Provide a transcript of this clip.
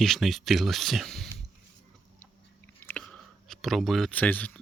Технічної стиглості. Спробую цей.